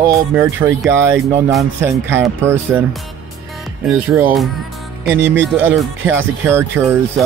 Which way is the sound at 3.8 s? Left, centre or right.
Centre.